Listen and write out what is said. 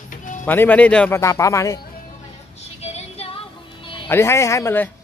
มานี่มานี่เดินมาตามป้ามานี่ อันนี้ให้มันเลย